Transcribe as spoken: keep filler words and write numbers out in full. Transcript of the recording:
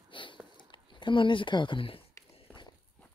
Come on, there's a car coming.